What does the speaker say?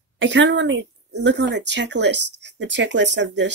I kind of want to look on the checklist of this.